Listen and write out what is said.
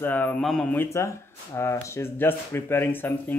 Mama Mwita. She's just preparing something.